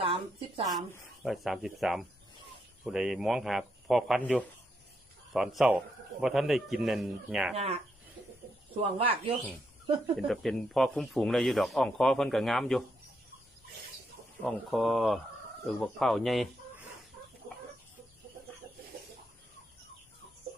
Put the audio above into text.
33 133 ผู้ใดมองหาพ่อพันธุ์อยู่ ตอนเช้าว่าท่านได้กินนั่นหญ้า หญ้า ช่วงวากอยู่ เป็นแต่เป็นพ่อคุ้มฝูงเลยอยู่ดอกอ่องคอเพิ่นก็งามอยู่ อ่องคอเอิกบักเผาใหญ่